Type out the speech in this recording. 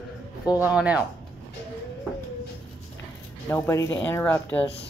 Full on out. Nobody to interrupt us.